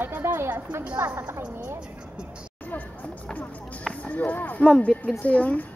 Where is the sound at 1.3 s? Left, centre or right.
Right.